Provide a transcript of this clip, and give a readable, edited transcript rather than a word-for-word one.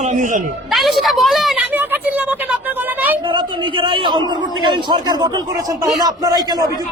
আমি জানি। তাইলে সেটা বলেন, আমি একা চিল্লাবো কেন? আপনার গলা নাই? আপনারা তো নিজেরাই অন্তর্বর্তীকালীন সরকার গঠন করেছেন, তাহলে আপনারাই কেন অভিযোগ?